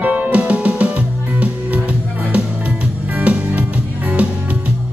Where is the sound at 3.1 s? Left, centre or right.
Right.